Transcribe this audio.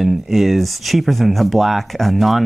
Is cheaper than the black non.